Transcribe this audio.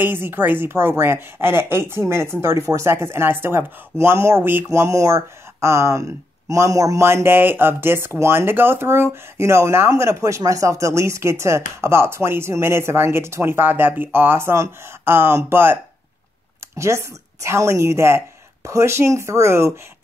Crazy, crazy program. And at 18 minutes and 34 seconds, and I still have one more week, one more Monday of disc one to go through. You know, now I'm going to push myself to at least get to about 22 minutes. If I can get to 25, that'd be awesome. But just telling you that pushing through.